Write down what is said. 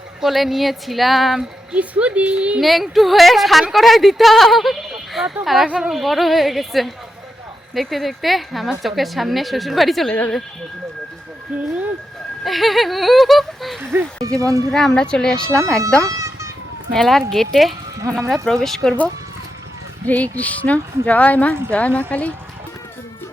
কোলে নিয়েছিলাম, কিছুদিন নেংটু হয়ে স্নান করাই দিতাম, আর এখন বড় হয়ে গেছে। দেখতে দেখতে আমার চোখের সামনে শ্বশুর বাড়ি চলে যাবে। এই যে বন্ধুরা, আমরা চলে আসলাম একদম মেলার গেটে। এখন আমরা প্রবেশ করব। হরে কৃষ্ণ, জয় মা, জয় মা কালী।